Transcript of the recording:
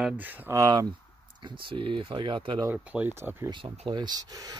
And let's see if I got that other plate up here someplace.